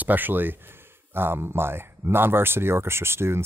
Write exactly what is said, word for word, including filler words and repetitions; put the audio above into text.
Especially um, my non-varsity orchestra students.